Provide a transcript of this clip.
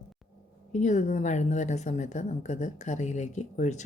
ഇനി അതൊന്ന് വഴന്ന് വരുന്ന സമയത്ത് നമുക്കത് കറിയിലേക്ക് ഒഴിച്ചു.